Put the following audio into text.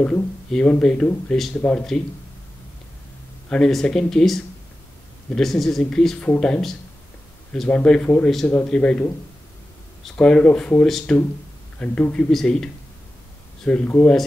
To a1 by a2 raised to the power 3. And in the second case, the distance is increased 4 times. It is 1 by 4 raised to the power 3 by 2. Square root of 4 is 2 and 2 cube is 8. So it will go as